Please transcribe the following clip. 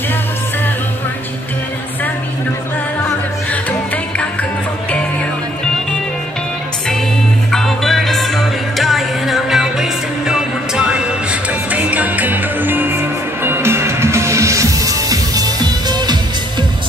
Never said a word, you didn't send me no letter. Don't think I could forgive you. See, our word is slowly dying, I'm not wasting no more time. Don't think I could believe you.